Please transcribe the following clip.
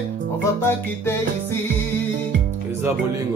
On va pas quitter ici. Eza bolingo.